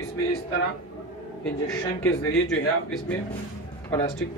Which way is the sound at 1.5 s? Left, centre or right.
Centre.